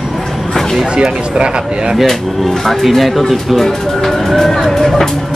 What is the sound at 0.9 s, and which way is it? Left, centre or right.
Speech, right.